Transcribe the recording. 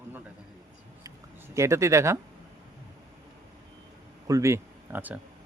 এটাতেই দেখা খুলবি। আচ্ছা।